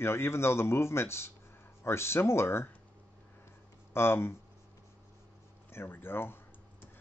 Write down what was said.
Even though the movements are similar, here we go.